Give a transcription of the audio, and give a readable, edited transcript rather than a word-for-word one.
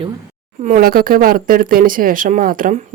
മുളകൊക്കെ വറുത്തെടുത്തതിന് ശേഷം മാത്രം.